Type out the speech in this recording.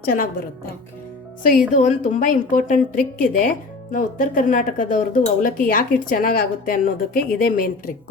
ಚೆನ್ನಾಗಿ ಬರುತ್ತೆ. ಸೊ ಇದು ಒಂದು ತುಂಬ ಇಂಪಾರ್ಟೆಂಟ್ ಟ್ರಿಕ್ ಇದೆ. ನಾವು ಉತ್ತರ ಕರ್ನಾಟಕದವ್ರದ್ದು ಅವಲಕ್ಕಿ ಯಾಕೆ ಇಟ್ಟು ಚೆನ್ನಾಗಾಗುತ್ತೆ ಅನ್ನೋದಕ್ಕೆ ಇದೇ ಮೇನ್ ಟ್ರಿಕ್.